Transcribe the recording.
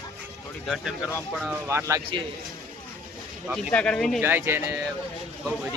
થોડી દર્શન કરવામાં પણ વાર લાગશે. ચિંતા કરવી નહીં. જાય છે અને બહુ બધી.